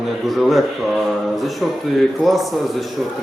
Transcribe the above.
Не дуже легко. А за счет класу, за счет.